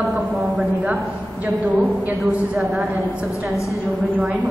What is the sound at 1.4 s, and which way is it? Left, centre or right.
Speech, right.